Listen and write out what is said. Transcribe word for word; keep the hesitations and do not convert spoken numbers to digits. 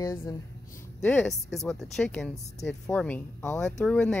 And this is what the chickens did for me. All I threw in there.